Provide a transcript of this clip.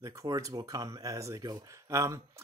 The chords will come as they go.